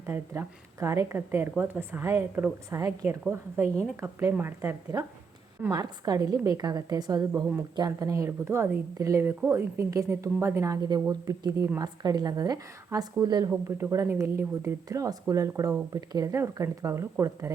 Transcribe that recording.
ಇರ್ತೀರಾ, ಕಾರ್ಯಕರ್ತೆಯರಿಗೋ ಅಥವಾ ಸಹಾಯಕಿಯರಿಗೋ ಅಥವಾ ಏನಕ್ಕೆ ಅಪ್ಲೈ ಮಾಡ್ತಾ ಇರ್ತೀರೋ, ಮಾರ್ಕ್ಸ್ ಕಾರ್ಡ್ ಇಲ್ಲಿ ಬೇಕಾಗುತ್ತೆ. ಸೊ ಅದು ಬಹು ಮುಖ್ಯ ಅಂತಲೇ ಹೇಳ್ಬೋದು. ಅದು ಇದ್ದಿರಲೇಬೇಕು. If in case ನೀವು ತುಂಬ ದಿನ ಆಗಿದೆ ಓದ್ಬಿಟ್ಟಿದ್ದೀವಿ, ಮಾರ್ಕ್ಸ್ ಕಾರ್ಡ್ ಇಲ್ಲ ಅಂತಂದರೆ, ಆ ಸ್ಕೂಲಲ್ಲಿ ಹೋಗ್ಬಿಟ್ಟು ಕೂಡ ನೀವು ಎಲ್ಲಿ ಓದಿರ್ತೀರೋ ಆ ಸ್ಕೂಲಲ್ಲಿ ಕೂಡ ಹೋಗ್ಬಿಟ್ಟು ಕೇಳಿದ್ರೆ ಅವ್ರು ಖಂಡಿತವಾಗ್ಲೂ ಕೊಡ್ತಾರೆ.